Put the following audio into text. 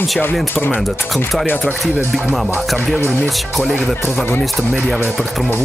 Që ja vlen të përmendet, këngëtarja atraktive Big Mama ka mbledhur miq, kolegë dhe protagonistë të mediave për të promovuar.